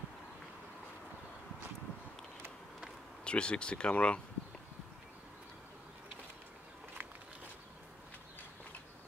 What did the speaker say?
360 camera.